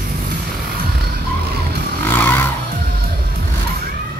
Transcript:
(no speech)